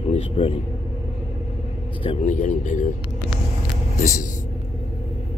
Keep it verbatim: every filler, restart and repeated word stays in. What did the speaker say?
Definitely spreading. It's definitely getting bigger. This is.